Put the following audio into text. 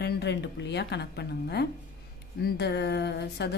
ரெண்டு ரெண்டு புள்ளியாக கனெக்ட் பண்ணுங்க. இந்த சதுர.